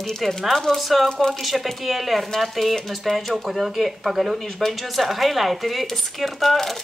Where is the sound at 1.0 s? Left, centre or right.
Left.